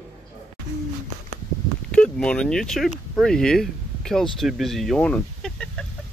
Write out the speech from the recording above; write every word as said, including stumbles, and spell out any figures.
Good morning, YouTube. Bree here. Kel's too busy yawning.